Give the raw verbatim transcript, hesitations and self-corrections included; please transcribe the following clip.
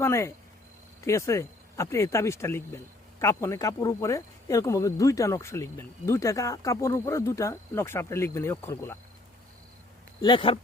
মানে ঠিক আছে, আপনি এই তাবিজটা লিখবেন কাপনে, কাপড় উপরে এরকমভাবে দুইটা নকশা লিখবেন, দুইটা কাপড়ের উপরে দুইটা নকশা আপনি লিখবেন। এই অক্ষরগুলা লেখার।